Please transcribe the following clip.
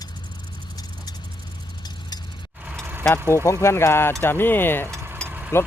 การปลูกของเพื่อนก็จะมี รถ